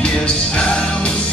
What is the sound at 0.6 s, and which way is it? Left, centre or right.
Music, left.